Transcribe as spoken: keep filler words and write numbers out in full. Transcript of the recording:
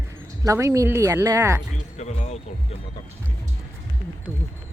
เราไม่มีเหรียญเลยอะ Just kävellä autolla hakemaan taksi. ตู